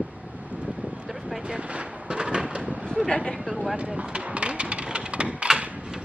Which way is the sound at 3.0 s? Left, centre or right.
Centre.